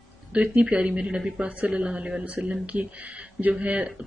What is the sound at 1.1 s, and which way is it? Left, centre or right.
Speech, centre.